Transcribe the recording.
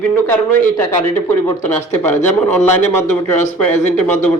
বিভিন্ন কারণে এই টাকা রেটে পরিবর্তন আসতে পারে, যেমন অনলাইনের মাধ্যমে ট্রান্সফার, এজেন্টের মাধ্যমে।